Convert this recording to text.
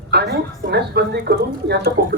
आणि नसबंदी करून याचं.